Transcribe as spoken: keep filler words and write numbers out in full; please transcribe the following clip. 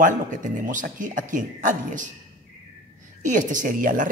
Lo que tenemos aquí, ¿a quién? A diez. Y este sería la